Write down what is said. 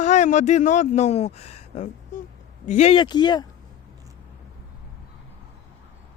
Допомагаємо один одному. Є як є.